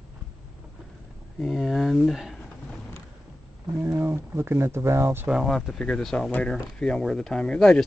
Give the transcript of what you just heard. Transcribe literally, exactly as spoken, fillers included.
And, well, looking at the valves, well, I'll have to figure this out later, see where the timing is. I just